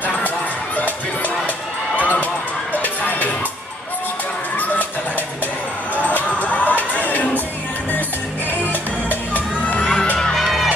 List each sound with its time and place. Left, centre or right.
2.0 s run: left
2.8 s music: left
5.9 s music: left
9.1 s music: left
10.1 s music: centre
10.4 s music: centre